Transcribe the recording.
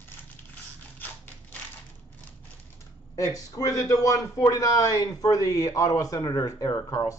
Exquisite to 149 for the Ottawa Senators, Erik Karlsson.